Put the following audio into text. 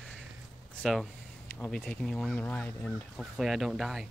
So I'll be taking you along the ride, and hopefully I don't die.